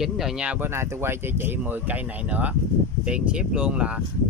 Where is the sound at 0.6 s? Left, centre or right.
Right.